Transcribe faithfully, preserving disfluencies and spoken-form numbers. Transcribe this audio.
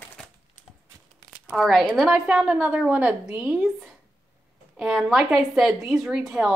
All right, and then I found another one of these. And like I said, these retail